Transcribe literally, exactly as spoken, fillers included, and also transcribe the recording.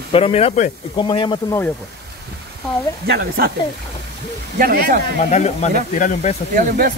Pero mira, pues, ¿cómo se llama tu novia, pues? A ver. Ya la besaste. Ya la besaste. Mandale, mandale, tírale un beso. Tírale un beso.